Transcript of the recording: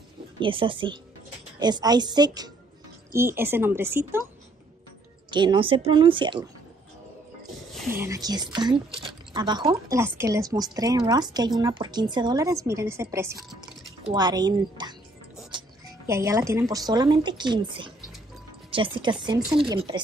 Y es así. Es Isaac y ese nombrecito que no sé pronunciarlo. Miren, aquí están abajo las que les mostré en Ross, que hay una por 15 dólares. Miren ese precio, 40. Y allá la tienen por solamente 15. Jessica Simpson, bien preciosa.